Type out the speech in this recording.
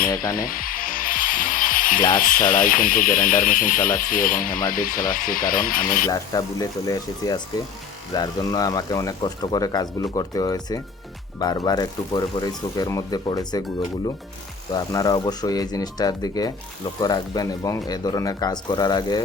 এখানে গ্লাস ছাড়াই কিন্তু গ্রাইন্ডার মেশিন চালাচ্ছি এবং হ্যামার ডিল চালাচ্ছি, কারণ আমি গ্লাসটা ভুলে চলে এসেছি আজকে, যার জন্য আমাকে অনেক কষ্ট করে কাজগুলো করতে হয়েছে। বারবার একটু পরে পরেই চোখের মধ্যে পড়েছে গুঁড়োগুলো। তো আপনারা অবশ্যই এই জিনিসটার দিকে লক্ষ্য রাখবেন এবং এ ধরনের কাজ করার আগে।